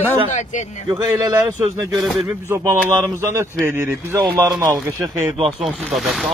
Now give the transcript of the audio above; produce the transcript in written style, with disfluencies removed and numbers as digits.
Yox, elələrin sözünə görə vermir. Biz o balalarımızdan ötrü eləyirik. Bizə onların alqışı, xeyir duası onsuz da bəsdir.